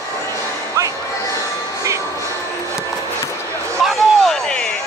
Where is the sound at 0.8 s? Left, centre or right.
Right.